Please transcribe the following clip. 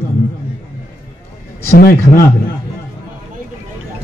करना, समय खराब है।